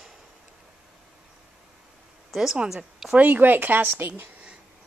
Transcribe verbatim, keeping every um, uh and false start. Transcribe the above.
This one's a pretty great casting.